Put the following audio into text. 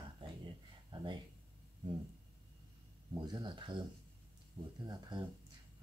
Đấy, ở đây. Mùi rất là thơm, mùi rất là thơm.